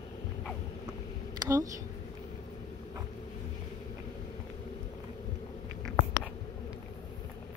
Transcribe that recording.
Nej.